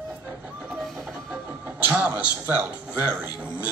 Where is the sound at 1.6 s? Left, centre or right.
Right.